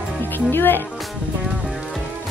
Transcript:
You can do it.